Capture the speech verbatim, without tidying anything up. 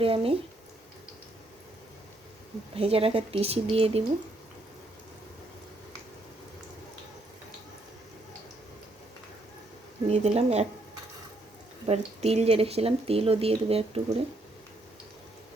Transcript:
আমি ভেজে রাখা তিসি দিয়ে দিব। দিয়ে দিলাম একবার তিল যে রেখেছিলাম তিলও দিয়ে দেবো একটু করে।